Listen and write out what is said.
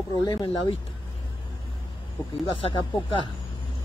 Problema en la vista, porque iba a sacar por caja.